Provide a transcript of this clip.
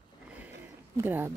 Grabe.